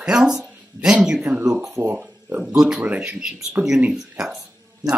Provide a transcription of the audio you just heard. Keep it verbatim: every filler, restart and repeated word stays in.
Health, then you can look for uh, good relationships, but you need health. Now,